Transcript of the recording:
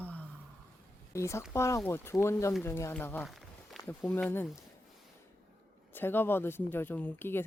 이 삭발하고 좋은 점 중에 하나가 보면은 제가 봐도 진짜 좀 웃기게.